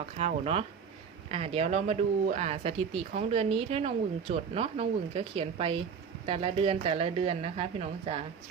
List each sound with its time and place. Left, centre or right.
0.0 s speech: right